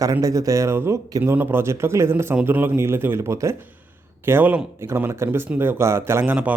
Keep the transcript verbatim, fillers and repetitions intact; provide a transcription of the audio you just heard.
Current అయితే తయారవదు. కింద ఉన్న ప్రాజెక్టులోకి లేదంటే సముద్రంలోకి నీళ్ళు అయితే వెళ్ళిపోతాయి. కేవలం ఇక్కడ మనకు కనిపిస్తుంది ఒక తెలంగాణ.